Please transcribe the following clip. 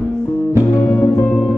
(no speech)